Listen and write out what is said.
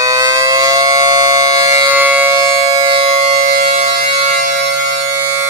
(no speech)